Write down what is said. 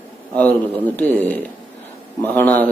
அவர்களுக்கு வந்துட்டு மகனாக.